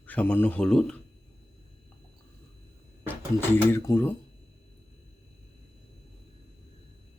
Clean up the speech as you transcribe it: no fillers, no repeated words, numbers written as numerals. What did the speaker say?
সামান্য হলুদ, জিরের গুঁড়ো।